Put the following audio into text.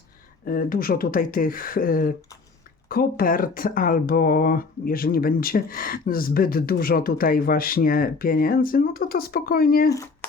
Dużo tutaj tych kopert, albo jeżeli nie będzie zbyt dużo tutaj właśnie pieniędzy, no to spokojnie.